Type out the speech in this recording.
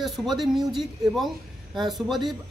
Subhadip music এবং শুভদীপ।